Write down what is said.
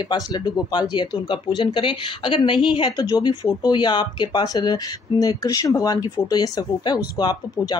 पास लड्डू गोपाल जी है तो उनका पूजन करें, अगर नहीं है तो जो भी फोटो या आपके पास कृष्ण भगवान की फोटो या स्वरूप है उसको आप पूजा।